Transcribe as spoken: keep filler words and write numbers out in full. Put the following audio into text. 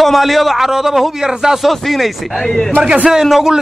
Soomaaliyadoo caroodaba hub iyo rasaas soo siinaysay. Marka siday noogu.